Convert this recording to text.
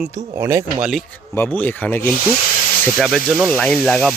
কিন্তু অনেক মালিক বাবু এখানে কিন্তু সেট আপের জন্য লাইন লাগা।